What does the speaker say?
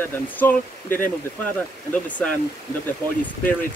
And soul, in the name of the Father, and of the Son, and of the Holy Spirit.